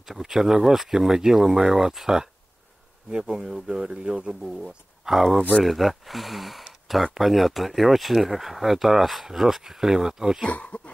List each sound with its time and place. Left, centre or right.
0.0 s speech: centre
10.5 s speech: left